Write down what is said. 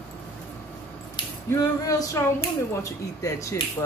You're a real strong woman, won't you eat that chip?